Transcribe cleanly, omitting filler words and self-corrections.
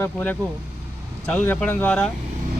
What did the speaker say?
పూలకు చదువు చెప్పడం ద్వారా.